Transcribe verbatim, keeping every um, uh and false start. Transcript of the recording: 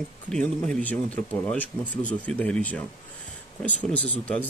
criando uma religião antropológica, uma filosofia da religião. Quais foram os resultados?